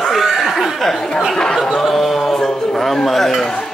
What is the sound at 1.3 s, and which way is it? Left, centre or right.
Speech, left.